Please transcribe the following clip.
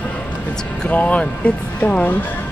It's gone. It's gone.